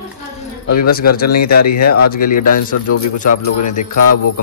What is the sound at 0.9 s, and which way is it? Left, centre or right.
Speech, left.